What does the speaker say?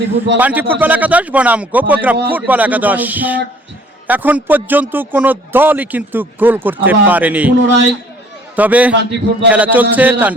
পান্টি football একাদশ বনাম Gopgram football একাদশ। এখন পর্যন্ত কোনো দলই কিন্তু গোল করতে পারেনি, তবে খেলা চলছে।